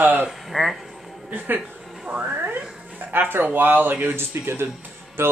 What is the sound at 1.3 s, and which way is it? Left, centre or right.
Speech, right.